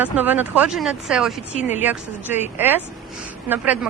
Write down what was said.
У нас нове надходження — це офіційний Lexus GS на.